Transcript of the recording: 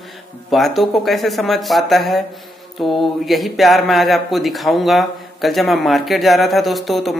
बातों को कैसे समझ पाता है। तो यही प्यार मैं आज आपको दिखाऊंगा। कल जब मैं मार्केट जा रहा था दोस्तों, तो।